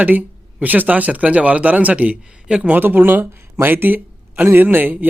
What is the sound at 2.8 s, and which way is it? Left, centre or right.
Speech, right.